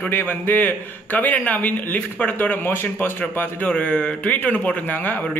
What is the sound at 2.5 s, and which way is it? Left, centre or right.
Speech, left.